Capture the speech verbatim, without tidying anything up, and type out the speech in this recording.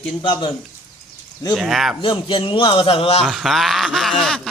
กินปั๊บมัน เริ่ม แซ่บ เริ่มเกียนงัวว่าซั่นว่า